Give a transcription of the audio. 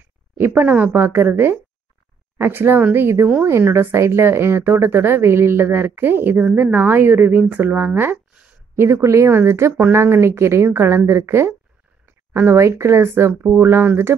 இப்போ நம்ம பார்க்குறது ஆக்சுவலாக வந்து இதுவும் என்னோடய சைடில் தோட்டத்தோட வேலியில் தான் இருக்குது. இது வந்து நாயுருவின்னு சொல்லுவாங்க. இதுக்குள்ளேயே வந்துட்டு பொன்னாங்கண்ணி கீரையும் கலந்துருக்கு. அந்த ஒயிட் கலர் பூவெல்லாம் வந்துட்டு.